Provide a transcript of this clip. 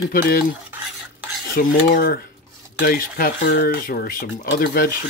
Put in some more diced peppers or some other vegetables.